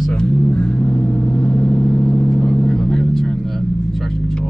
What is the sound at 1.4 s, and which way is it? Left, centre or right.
Vehicle, centre.